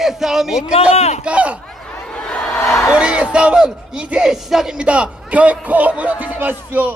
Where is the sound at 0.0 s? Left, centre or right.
Centre.